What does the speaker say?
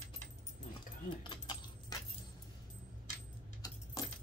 My God.